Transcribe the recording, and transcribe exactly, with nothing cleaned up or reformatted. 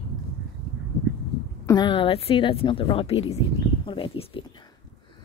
No, let's see, that's not the right bit, is it? What about this bit?